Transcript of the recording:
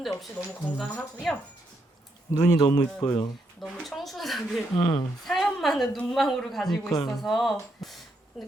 데 없이 너무 건강하고요. 눈이 너무 이뻐요. 너무 청순하게 사연 많은 눈망울을 가지고 그러니까요. 있어서. 근데